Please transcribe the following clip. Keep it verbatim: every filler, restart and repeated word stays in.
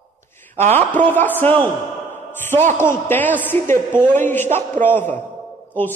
A aprovação só acontece depois da prova. Ou